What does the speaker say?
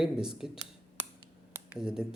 Cream biscuit, এই যে দেখতে।